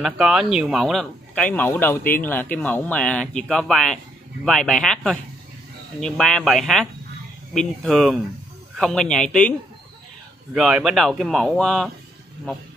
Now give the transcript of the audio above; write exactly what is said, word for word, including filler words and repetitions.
Nó có nhiều mẫu đó. Cái mẫu đầu tiên là cái mẫu mà chỉ có vài vài bài hát thôi, như ba bài hát pin thường, không có nhảy tiếng. Rồi bắt đầu cái mẫu một.